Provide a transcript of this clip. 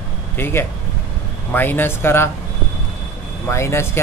ठीक है, माइनस करा, माइनस क्या।